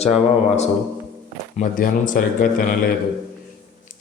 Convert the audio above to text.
వచ్చావా వాసూ? మధ్యాహ్నం సరిగ్గా తినలేదు.